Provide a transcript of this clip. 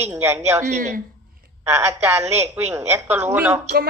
วิ่งอย่างเดียวที่นี่ หาอาจารย์เลขวิ่งแอดก็รู้เนาะ วิ่งก็ไม